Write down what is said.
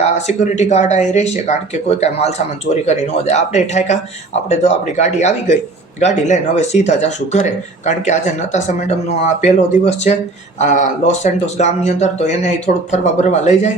આ security guard અહીં રહેશે, કારણ કે કોઈ કાંઈ માલ સામાન ચોરી કરી ન જાય. આપણે ઠાયકા, આપણે તો આપણી ગાડી આવી ગઈ. ગાડી લઈને હવે સીધા જશું ઘરે, કારણ કે આજે નતાશા મેડમનો આ પહેલો દિવસ છે આ લોસ સેન્ટોસ ગામની અંદર, તો એને થોડુંક ફરવા ભરવા લઈ જાય.